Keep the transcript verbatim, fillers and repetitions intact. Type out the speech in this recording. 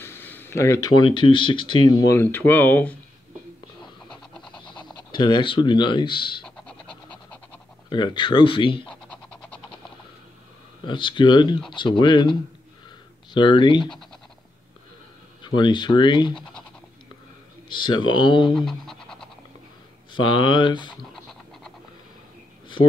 I got twenty-two, sixteen, one, and twelve. ten X would be nice. I got a trophy. That's good. It's a win. thirty, twenty-three, seven, five, four.